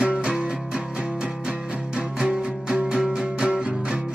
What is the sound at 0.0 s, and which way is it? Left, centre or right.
Music, centre.